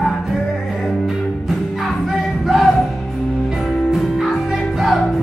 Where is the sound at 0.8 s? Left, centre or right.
Centre.